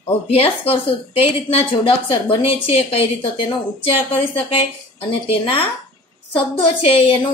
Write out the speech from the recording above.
અભ્યાસ કરશું, કઈ રીતના જોડાક્ષર બને છે, કઈ રીતે તેનો ઉચ્ચાર કરી શકાય અને તેના શબ્દો છે એનો.